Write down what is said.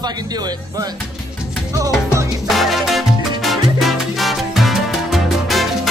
I can do it, but oh, fuck.